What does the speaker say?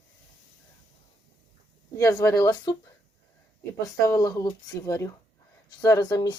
Я зварила суп і поставила голубці варю. Зараз замість.